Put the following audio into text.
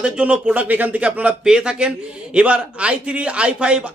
তাদের জন্য প্রোডাক্ট এখান থেকে আপনারা পেয়ে থাকেন। এবার i3, i5,